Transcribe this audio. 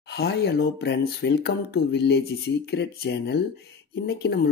Hi hello friends, welcome to village secret channel. இன்றைக்கி நம்ம